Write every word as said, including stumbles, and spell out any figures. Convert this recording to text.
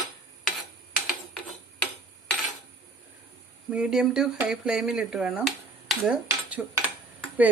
Medium to high ഫ്ലെയിമിലിട്ട് വേണം ഇത്.